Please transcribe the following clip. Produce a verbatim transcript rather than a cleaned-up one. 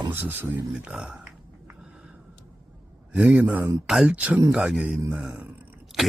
강서성입니다. 여기는 달천강에 있는.